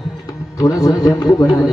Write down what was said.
थोड़ा सा टेम्पो बढ़ा।